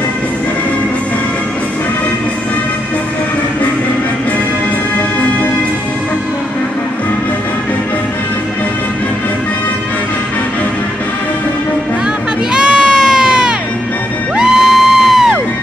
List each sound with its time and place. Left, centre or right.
12.5 s crowd: centre
14.3 s music: centre